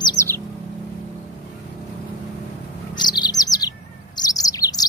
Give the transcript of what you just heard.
(no speech)